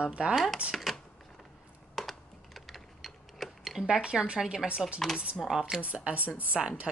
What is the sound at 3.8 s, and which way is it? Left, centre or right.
Speech, centre.